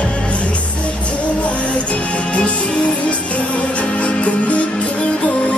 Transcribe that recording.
Like satellite and shooting star 꽃잎을.